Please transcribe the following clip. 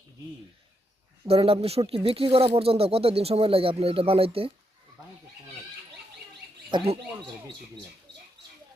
ধরেন আপনি শুটকি বিক্রি করা পর্যন্ত কতদিন সময় লাগে আপনার এটা বানাইতে? বানাইতে সময় লাগে, বানাইতে মনে করে বেশি দিন লাগে।